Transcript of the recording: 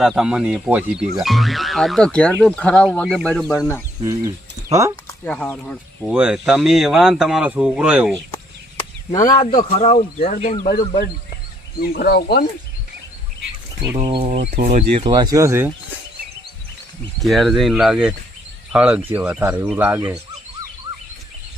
તમને પોચી ભેગા. આ તો ઘેર તો ખરાબ વાગે બરોબર ના. હા. એ હાર હાર. ઓય, તમે એવા ને તમારો છોકરો એવો. ના ના, આજ તો ખરાબ ઘેર જઈને બરોબર ડુંગરાવ કોણ. થોડો થોડો જેતવાસ્યો છે, ઘેર જઈને લાગે હળગ છે વધારે એવું લાગે.